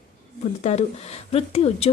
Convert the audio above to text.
పొందుతారు. వృత్తి ఉద్యోగ.